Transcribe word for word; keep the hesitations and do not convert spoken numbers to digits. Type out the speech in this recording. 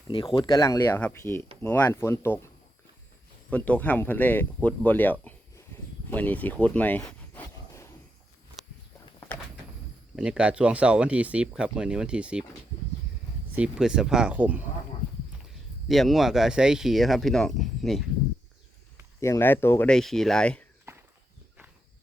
อันนี้ขุดกำลังเลี้ยวครับพี่เมื่อวานฝนตก ฝนตกห่ำเพิ่นเลยขุดบ่เลี้ยว เมื่อนี้สิขุดใหม่ บรรยากาศช่วงเช้าวันที่สิบครับเมื่อนี้วันที่สิบ สิบพฤษภาคม เลี้ยงงัวก็ใช้ขี่ครับพี่น้องนี่ เลี้ยงหลายโตวก็ได้ขี่หลาย